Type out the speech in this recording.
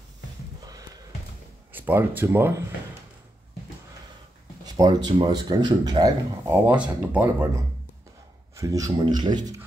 Das Badezimmer. Das Badezimmer ist ganz schön klein, aber es hat eine Badewanne. Finde ich schon mal nicht schlecht.